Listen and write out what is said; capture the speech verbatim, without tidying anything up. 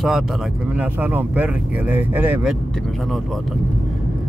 Saatana, kyllä minä sanon perkele, helvetti, mä sanon tuota.